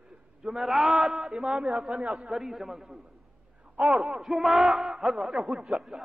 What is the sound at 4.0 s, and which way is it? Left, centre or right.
A man's voice, centre.